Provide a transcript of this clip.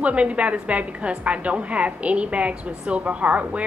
What made me buy this bag, because I don't have any bags with silver hardware.